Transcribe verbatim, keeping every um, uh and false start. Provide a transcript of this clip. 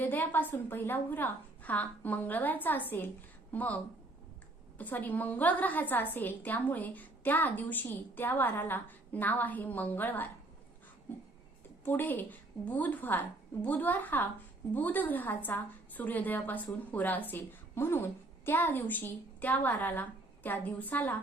सूर्योदयापासून पहिला होरा हा मंगळवारचा असेल, मग सॉरी मंगळ ग्रहाचा असेल, त्यामुळे त्या दिवशी त्या वाराला नाव आहे मंगळवार. पुढे बुधवार. बुधवार हा बुध ग्रहाचा सूर्योदयापासून होरा असेल, म्हणून त्या दिवशी त्या वाराला त्या दिवसाला.